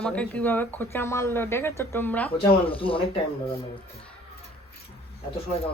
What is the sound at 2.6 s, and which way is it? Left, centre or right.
Speech, centre.